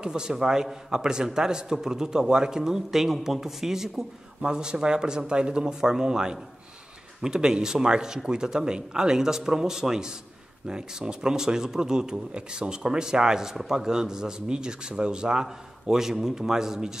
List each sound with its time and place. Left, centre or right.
0.0 s a man's voice: centre